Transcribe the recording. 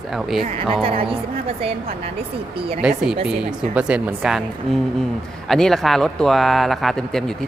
SLX อันนั้นจะดาวน์25%ผ่อนนานได้ 4 ปีอันนั้น ได้ ก็ 4 ปี 0% เหมือนกัน อันนี้ราคารถตัวราคาเต็มๆอยู่ที่